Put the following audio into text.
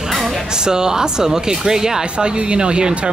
So awesome. Okay, great. Yeah, I saw you, you know, here in